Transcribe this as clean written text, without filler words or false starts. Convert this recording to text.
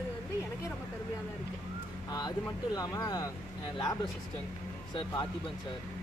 வந்து எனக்கே ரொம்ப பெருமையாக தான் இருக்குது. அது மட்டும் இல்லாமல் என் lab assistant sir Parthiban sir.